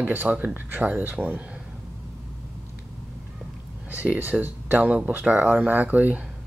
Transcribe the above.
I guess I could try this one. See, it says download will start automatically.